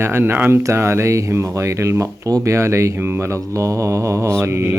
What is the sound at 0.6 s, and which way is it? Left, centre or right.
Speech, right.